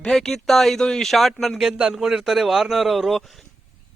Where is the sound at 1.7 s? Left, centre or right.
Centre.